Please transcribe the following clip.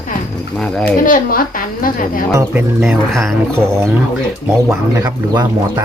ค่ะ มาได้ เพิ่นเอิ้นหมอตันเนาะค่ะแถว ก็เป็นแนวทางของหมอหวังนะครับ หรือว่าหมอตา